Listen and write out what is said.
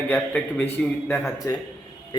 গ্যাপটা একটু বেশি দেখাচ্ছে।